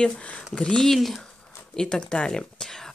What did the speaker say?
гриль и так далее.